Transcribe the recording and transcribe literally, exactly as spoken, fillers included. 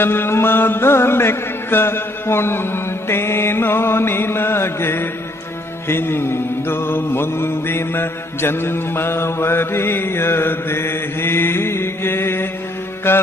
ಜನ್ಮದ ಲೆಕ್ಕ ಉಂಟೇನೋ ನಿನಗೆ, ಹಿಂದು ಮುಂದಿನ ಜನ್ಮವರಿಯದೆ ಹೀಗೆ.